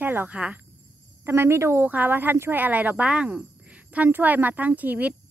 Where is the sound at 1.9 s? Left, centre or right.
Right.